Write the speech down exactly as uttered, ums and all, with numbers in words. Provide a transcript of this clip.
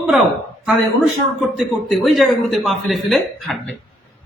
তোমরাও তাদের অনুসরণ করতে করতে ওই জায়গাগুলোতে পা ফেলে ফেলে হাঁটবে।